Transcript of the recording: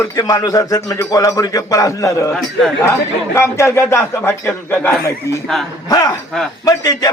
माणूस असत म्हणजे कोल्हापुरी चप्पल असणार. असणार. हा? का आमच्या जास्त फाटक्या तुमच्या काय माहिती. हा. हा. मग त्याच्या.